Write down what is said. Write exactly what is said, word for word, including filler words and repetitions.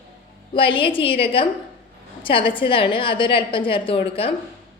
വലിയ ജീരകം ചതച്ചതാണ്, അതൊരല്പം ചേർത്ത് കൊടുക്കാം.